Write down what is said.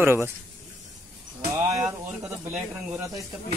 बस। वाह यार, और का तो ब्लैक रंग हो रहा था, इसका।